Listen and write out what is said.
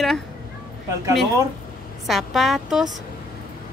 Mira. Para el calor. Mira, zapatos.